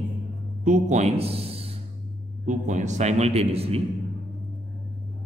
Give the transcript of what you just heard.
Two coins simultaneously.